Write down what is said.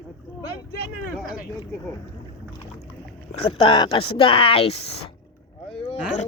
Nakatakas, guys.